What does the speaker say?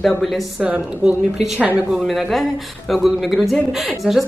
Были с голыми плечами, голыми ногами, голыми грудями. Визажист.